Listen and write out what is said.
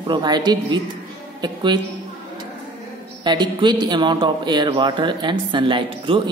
Provided with adequate amount of air, water and sunlight, grow.